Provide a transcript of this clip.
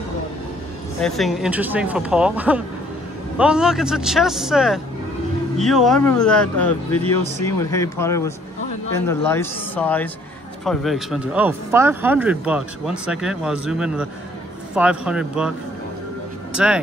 Anything interesting for Paul? Oh look, it's a chess set. Yo, I remember that video scene when Harry Potter was in the life size. It's probably very expensive. Oh, 500 bucks. 1 second while I zoom in on the 500 buck. Dang.